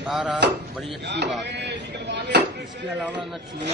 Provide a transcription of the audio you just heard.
आ रहा, बड़ी अच्छी बात है। इसके अलावा न।